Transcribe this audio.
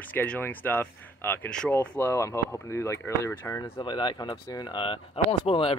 Scheduling stuff, control flow. I'm hoping to do like early return and stuff like that coming up soon. I don't want to spoil.